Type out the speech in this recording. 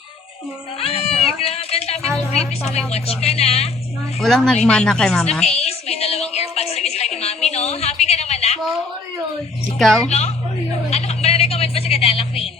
Ay, grabe. Ang dami mong freebies. So, may watch ka na. Walang nagmana kay mama. Na case, may dalawang AirPods na kay ni Mami, no? Happy ka naman na? Ikaw? No? Ano, may recommend ba si Kadela Queen?